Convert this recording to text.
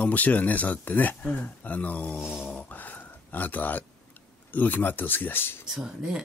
面白いよね、そうやってね。あなたは動き回ってるの好きだし。そうだね。